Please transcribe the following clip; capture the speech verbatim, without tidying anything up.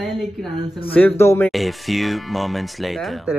लेकिन आंसर सिर्फ दो minute. A few moments later. तेरे।